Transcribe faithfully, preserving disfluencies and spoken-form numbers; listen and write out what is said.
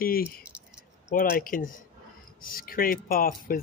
See what I can scrape off with.